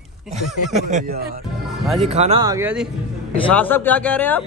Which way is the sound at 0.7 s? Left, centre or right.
Right.